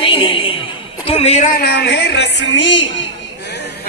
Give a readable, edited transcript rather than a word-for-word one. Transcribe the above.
नहीं। तो मेरा नाम है रश्मि।